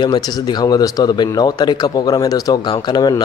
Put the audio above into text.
मैं अच्छे से दिखाऊंगा दोस्तों। तो भाई 9 तारीख का प्रोग्राम है दोस्तों, गांव का नाम है।